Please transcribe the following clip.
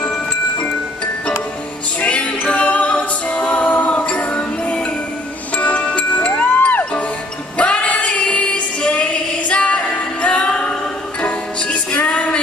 Shrimp boats all come in. One of these days I know she's coming.